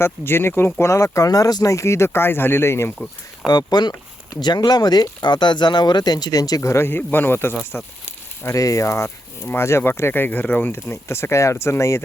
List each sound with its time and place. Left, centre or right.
0.0 s speech: left
0.9 s speech: left
1.7 s speech: left
2.0 s speech: left
3.5 s speech: left
6.6 s speech: left
8.4 s speech: left
9.0 s speech: left